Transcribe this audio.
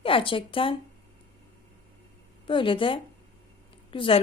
Gerçekten böyle de güzel.